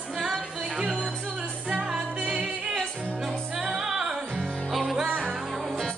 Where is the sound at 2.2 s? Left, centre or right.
Right.